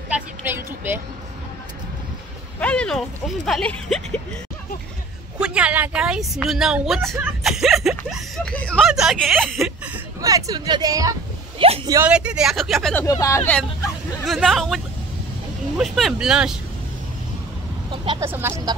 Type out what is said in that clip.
Sa se plen youtubè. Pale non, ou fin pale. Kounya la guys, nou nan wout. Mwen toke. Mwen timoun yo dèyè. Yo rete dèyè, kankou y ap fè kankou yo pa avè m. Nou nan wout. Bouch mwen blanch. Fò m fè atansyon machin pa.